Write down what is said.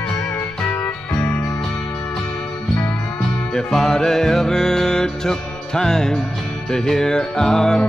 If I'd ever took time to hear our